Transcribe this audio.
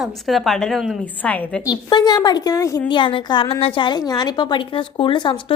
സംസ്കൃത പഠനം ഒന്ന് മിസ്സായത്. ഇപ്പം ഞാൻ പഠിക്കുന്നത് ഹിന്ദിയാണ്. കാരണം എന്താ വെച്ചാൽ ഞാനിപ്പോൾ പഠിക്കുന്ന സ്കൂളിൽ സംസ്കൃതം.